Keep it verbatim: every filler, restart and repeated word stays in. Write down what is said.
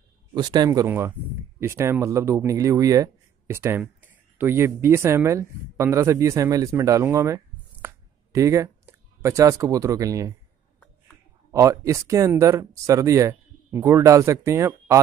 उस टाइम करूँगा। इस टाइम मतलब धूप निकली हुई है इस टाइम। तो ये बीस एम एल, पंद्रह से बीस एम एल इसमें डालूँगा मैं, ठीक है, पचास कबूतरों के लिए। और इसके अंदर सर्दी है, गुड़ डाल सकते हैं आप।